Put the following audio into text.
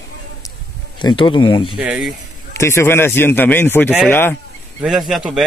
Tem todo mundo. É, tem seu veneziano também, não foi? Tu foi lá? Veneziano.